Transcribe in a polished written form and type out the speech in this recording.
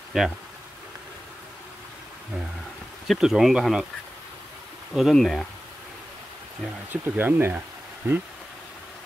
야, 집도 좋은 거 하나 얻었네. 야, 집도 괜찮네. 응?